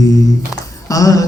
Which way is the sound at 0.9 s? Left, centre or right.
Left.